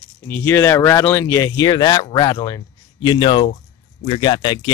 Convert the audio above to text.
And you hear that rattling? You hear that rattling. You know we got that.